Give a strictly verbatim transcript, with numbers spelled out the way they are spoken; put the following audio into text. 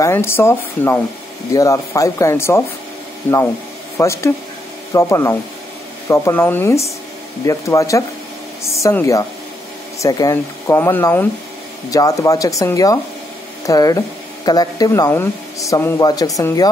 Kinds of noun. There are five kinds of noun. First, proper noun. Proper noun means व्यक्तिवाचक संज्ञा। Second, common noun, जातवाचक संज्ञा। Third, collective noun, समूहवाचक संज्ञा।